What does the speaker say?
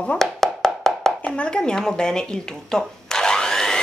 E amalgamiamo bene il tutto.